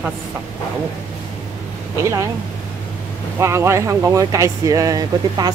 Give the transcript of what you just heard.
79，幾靚！哇！我喺香港嗰啲街市咧，嗰啲巴。